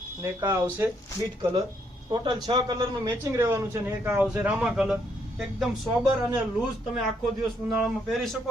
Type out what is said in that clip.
ને એક આ આવશે bit colour. Total છ કલરનું મેચિંગ રહેવાનું છે ને એક આ આવશે રામા કલર. એકદમ સોબર અને લૂઝ, તમે આખો દિવસ ઉનાળામાં પહેરી શકો.